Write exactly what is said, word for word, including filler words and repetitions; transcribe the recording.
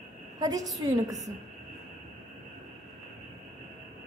Hadi iç suyunu kızım.